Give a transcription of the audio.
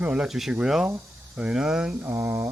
연락 주시고요. 저희는